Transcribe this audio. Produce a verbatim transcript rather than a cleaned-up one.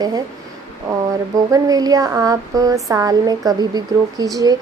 हैं। और बोगनवेलिया आप साल में कभी भी ग्रो कीजिए।